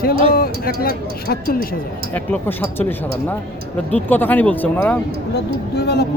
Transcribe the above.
হলো 1,47,000। 1,47,000 না? এটা দুধ কতখানি বলছে ওনারা? আমরা দুধ দুই বেলা।